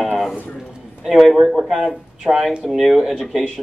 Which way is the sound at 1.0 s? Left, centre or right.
Centre.